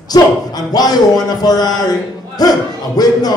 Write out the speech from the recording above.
So, and why you want a Ferrari? Huh? I wait no.